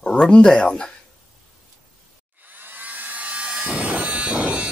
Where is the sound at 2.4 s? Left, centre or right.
Right.